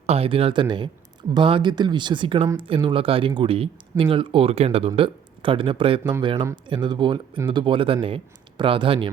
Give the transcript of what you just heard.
ആയതിനാൽ തന്നെ ഭാഗ്യത്തിൽ വിശ്വസിക്കണം എന്നുള്ള കാര്യം കൂടി നിങ്ങൾ ഓർക്കേണ്ടതുണ്ട്. കഠിന പ്രയത്നം വേണം എന്നതുപോലെ തന്നെ പ്രാധാന്യം.